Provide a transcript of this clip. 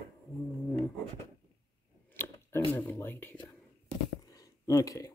I don't have a light here. Okay,